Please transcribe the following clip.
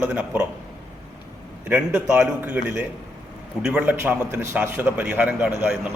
എന്നുള്ളതിനപ്പുറം രണ്ട് താലൂക്കുകളിലെ കുടിവെള്ളക്ഷാമത്തിന് ശാശ്വത പരിഹാരം കാണുക എന്നുള്ള.